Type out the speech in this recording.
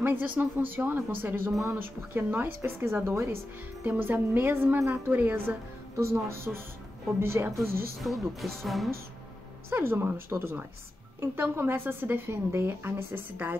Mas isso não funciona com seres humanos, porque nós, pesquisadores, temos a mesma natureza dos nossos objetos de estudo, que somos seres humanos, todos nós. Então começa a se defender a necessidade.